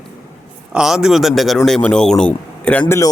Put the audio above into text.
ആദ്യം തന്റെ കരുണയും മനോഗുണവും. രണ്ട്.